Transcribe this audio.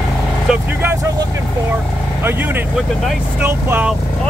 So if you guys are looking for a unit with a nice snowplow